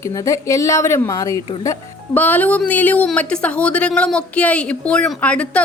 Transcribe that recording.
എല്ലാവരും മാറിയിട്ടുണ്ട്. ബാലുവും നീലുവും മറ്റ് സഹോദരങ്ങളും ഒക്കെയായി ഇപ്പോഴും അടുത്ത